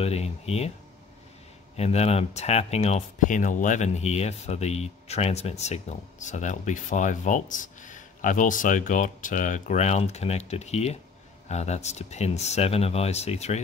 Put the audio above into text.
13 here. And then I'm tapping off pin 11 here for the transmit signal. So that will be 5 volts. I've also got ground connected here. That's to pin 7 of IC3.